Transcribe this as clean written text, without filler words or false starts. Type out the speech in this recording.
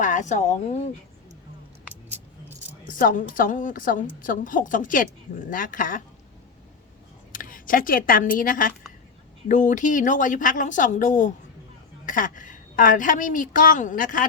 ว่า2 2 2 2 2 6 2 7นะคะ ชัดเจนตามนี้นะคะ ดูที่นกวายุภักษ์ลองส่องดู ค่ะ ถ้าไม่มีกล้องนะคะ